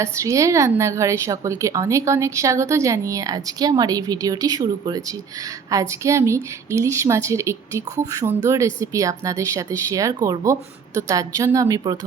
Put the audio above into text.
শ্রীয়ের রান্নাঘরে সকলকে অনেক অনেক স্বাগত জানিয়ে আজকে আমার এই ভিডিওটি শুরু করেছি। আজকে আমি ইলিশ মাছের একটি খুব সুন্দর রেসিপি আপনাদের সাথে শেয়ার করব। তো তার জন্য আমি প্রথম